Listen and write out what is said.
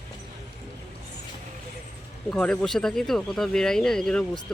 ঘরে বসে থাকি তো, কোথাও বেরাই না, এই জন্য বুঝতে।